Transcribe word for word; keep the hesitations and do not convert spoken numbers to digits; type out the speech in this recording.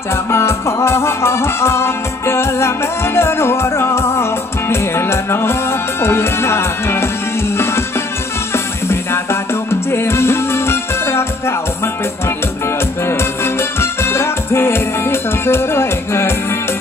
จะมาขอ เดินละแม่เดินหัวรอนี่ละน้องผู้หญิงหน้าเงิน ไม่ไม่น่าตาจมจิ้ม รักเก่ามันเป็นสนิมเหลือเกิน รักที่ที่ต้องซื้อด้วยเงิน